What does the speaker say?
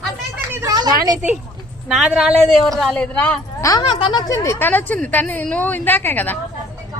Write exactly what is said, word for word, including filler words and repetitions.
రానితి, నాది రాలేదు, ఎవరు రాలేదు రా. ఆహా, తను వచ్చింది, తను వచ్చింది, తను నువ్వు ఇందాకే కదా.